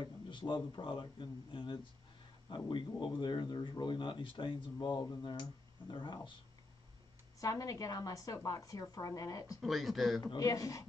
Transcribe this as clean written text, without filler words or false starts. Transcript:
I just love the product, and it's we go over there and there's really not any stains involved in their house. So I'm going to get on my soapbox here for a minute. Please do. Okay.